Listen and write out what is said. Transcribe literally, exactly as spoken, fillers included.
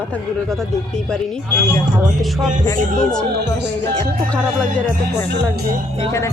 থাক দূরের কথা, দেখতেই পারিনি। হাওয়াতে সব ভেঙে দিয়েছে। অন্ধকার হয়ে গেছে। এত খারাপ লাগছে আর এত কষ্ট লাগছে। এখানে।